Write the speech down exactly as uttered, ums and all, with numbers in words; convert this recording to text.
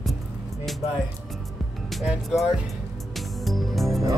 Made by Edgeguard.